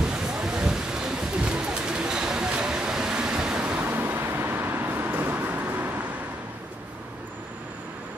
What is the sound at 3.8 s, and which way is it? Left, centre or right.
Vehicle, right.